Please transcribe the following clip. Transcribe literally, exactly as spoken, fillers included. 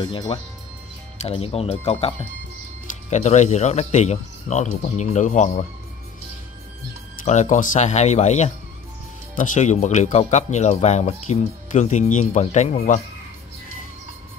Nha các bác. Đây là những con nữ cao cấp này. Canterbury thì rất đắt tiền rồi, nó thuộc vào những nữ hoàng rồi. Con này con size hai mươi bảy nha. Nó sử dụng vật liệu cao cấp như là vàng và kim cương thiên nhiên, vàng trắng vân vân.